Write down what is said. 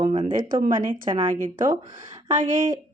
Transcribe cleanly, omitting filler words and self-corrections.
ತೊಗೊಂಬಂದೆ. ತುಂಬಾ ಚೆನ್ನಾಗಿತ್ತು. ಹಾಗೆ.